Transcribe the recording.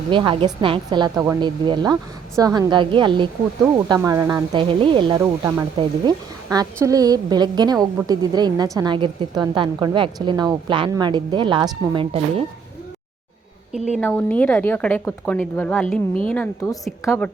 ಹಾಗೆ ಸ್ನ್ಯಾಕ್ಸ್ ಎಲ್ಲ ತೊಗೊಂಡಿದ್ವಿ ಅಲ್ಲ, ಸೊ ಹಾಗಾಗಿ ಅಲ್ಲಿ ಕೂತು ಊಟ ಮಾಡೋಣ ಅಂತ ಹೇಳಿ ಎಲ್ಲರೂ ಊಟ ಮಾಡ್ತಾಯಿದ್ವಿ. ಆ್ಯಕ್ಚುಲಿ ಬೆಳಗ್ಗೆನೇ ಹೋಗ್ಬಿಟ್ಟಿದ್ದಿದ್ರೆ ಇನ್ನೂ ಚೆನ್ನಾಗಿರ್ತಿತ್ತು ಅಂತ ಅಂದ್ಕೊಂಡ್ವಿ. ಆ್ಯಕ್ಚುಲಿ ನಾವು ಪ್ಲ್ಯಾನ್ ಮಾಡಿದ್ದೆ ಲಾಸ್ಟ್ ಮೂಮೆಂಟಲ್ಲಿ. ಇಲ್ಲಿ ನಾವು ನೀರು ಹರಿಯೋ ಕಡೆ ಕುತ್ಕೊಂಡಿದ್ವಲ್ವ, ಅಲ್ಲಿ ಮೀನಂತೂ ಸಿಕ್ಕಾಪಟ್ಟೆ.